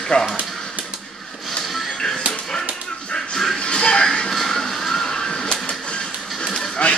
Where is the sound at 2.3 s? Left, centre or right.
Centre.